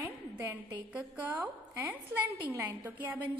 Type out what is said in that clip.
Then take a curve and slanting line. तो क्या बन